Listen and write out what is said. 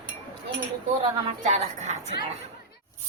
এই মিন্টু, তোর আর আমার চা রাখা আছে, দাঁড়া।